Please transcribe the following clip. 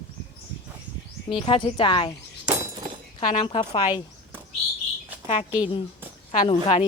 มีค่าใช้จ่าย ค่าน้ำค่าไฟ ค่ากิน ค่าหนุนค่านี่